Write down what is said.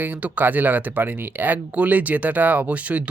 কিন্তু কাজে লাগাতে পারেনি। এক গোলে জেতাটা অবশ্যই।